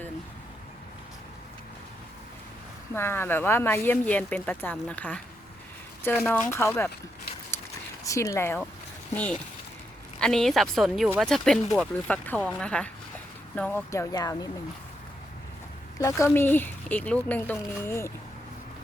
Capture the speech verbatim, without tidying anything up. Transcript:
มาแบบว่ามาเยี่ยมเยียนเป็นประจำนะคะ เจอน้องเขาแบบชินแล้ว นี่ อันนี้สับสนอยู่ว่าจะเป็นบวบหรือฟักทองนะคะ น้องออกยาวๆนิดนึง แล้วก็มีอีกลูกหนึ่งตรงนี้